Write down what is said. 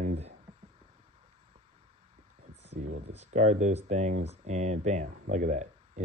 Let's see, we'll discard those things, and bam, look at that.